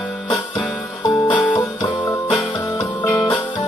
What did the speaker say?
(no speech)